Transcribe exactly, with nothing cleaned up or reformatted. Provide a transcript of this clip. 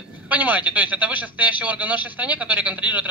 Понимаете, то есть это вышестоящий орган в нашей стране, который контролирует.